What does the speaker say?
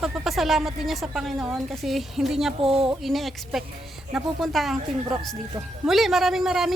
Pagpapasalamat din niya sa Panginoon kasi hindi niya po ini-expect na pupunta ang Team Brooks dito. Muli, maraming maraming